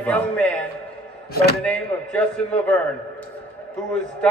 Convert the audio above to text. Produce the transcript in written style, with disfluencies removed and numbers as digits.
Young man by the name of Justin Lavergne, who was